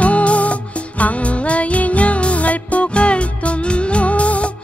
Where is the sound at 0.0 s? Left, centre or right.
Left.